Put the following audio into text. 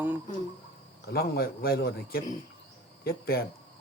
ก็ลองไว้โลดนี่7 78